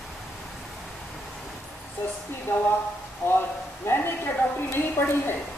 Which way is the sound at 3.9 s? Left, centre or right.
Left.